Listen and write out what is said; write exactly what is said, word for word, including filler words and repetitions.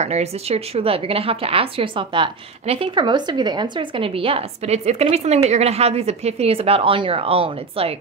Partner? Is this your true love? You're gonna have to ask yourself that. And I think for most of you, the answer is gonna be yes, but it's, it's gonna be something that you're gonna have these epiphanies about on your own. It's like,